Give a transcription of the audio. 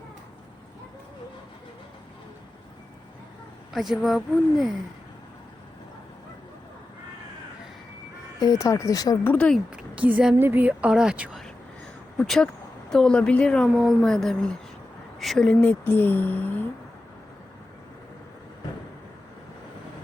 Acaba bu ne? Evet arkadaşlar, burada gizemli bir araç var. Uçak da olabilir ama olmayabilir. Şöyle netleyeyim.